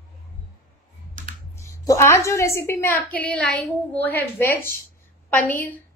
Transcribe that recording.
तो आज जो रेसिपी मैं आपके लिए लाई हूँ वो है वेज पनीर।